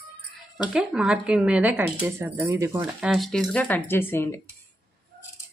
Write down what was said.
Okay, marking మీదే cut చేసేద్దాం. ఇది కూడా యాస్టీస్గా కట్ చేసేయండి.